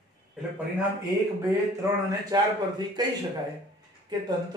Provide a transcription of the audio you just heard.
એટલે પરિણામ 1, 2, 3 અને 4 પરથી કહી શકાય કે તંતુ.